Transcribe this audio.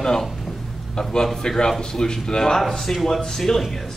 Know. We'll have to figure out the solution to that. We'll have to see what the ceiling is.